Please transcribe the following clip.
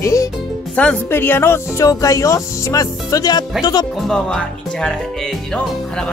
サンスベリアの紹介をします。それではどうぞ。こんばんは、市原英二の花。